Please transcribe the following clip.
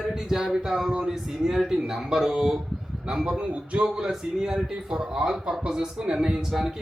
జాబితాలోని seniority నంబర్ను ఉద్యోగుల seniority for all పర్పసెస్కు నిర్ణయించడానికి.